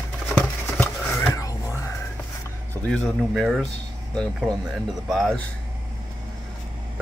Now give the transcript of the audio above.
Alright, hold on. So these are the new mirrors that I'm gonna put on the end of the bars.